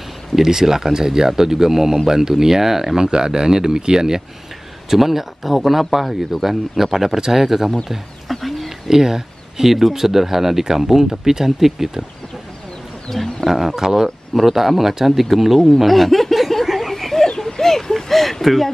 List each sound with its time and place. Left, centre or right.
0.4 s speech: centre
4.8 s speech: centre
8.3 s bird: centre
8.8 s a sound: centre
9.7 s speech: centre
13.1 s wild animals: centre
13.5 s speech: centre
15.8 s snicker: centre
16.9 s a sound: centre